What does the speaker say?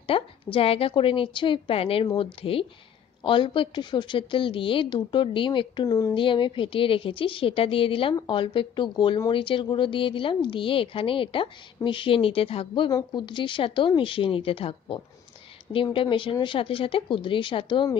একটা জায়গা করে নিচ্ছি ওই প্যানের মধ্যেই। অল্প একটু সর্ষের তেল দিয়ে দুটো ডিম একটু নুন দিয়ে আমি ফেটিয়ে রেখেছি, সেটা দিয়ে দিলাম। অল্প একটু গোলমরিচের গুঁড়ো দিয়ে দিলাম, দিয়ে এখানে এটা মিশিয়ে নিতে থাকবো এবং কুদরির সাথেও মিশিয়ে নিতে থাকবো। ডিমটা মেশানোর সাথে সাথে কুদরির সাথেও।